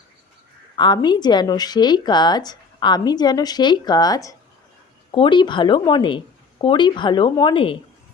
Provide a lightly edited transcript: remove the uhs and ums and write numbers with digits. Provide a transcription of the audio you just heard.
আমি যেন সেই কাজ, আমি যেন সেই কাজ করি ভালো মনে, করি ভালো মনে।